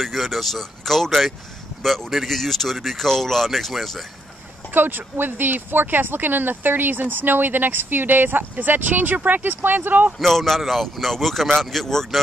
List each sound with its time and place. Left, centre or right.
0.0 s speech: centre
4.6 s speech: right
10.1 s speech: centre